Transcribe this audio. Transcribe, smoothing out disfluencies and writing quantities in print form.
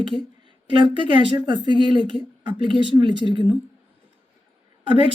Clerk cashier തസ്തികയിലേക്ക് application വിളിച്ചിരിക്കുന്നു. അപേക്ഷ.